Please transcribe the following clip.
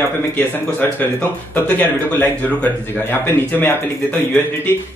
यहाँ पे मैं KSN को सर्च कर देता हूँ, तब तक यार वीडियो को लाइक जरूर कर दीजिएगा। यहाँ पे नीचे मैं यहाँ पे लिख देता हूँ USDT।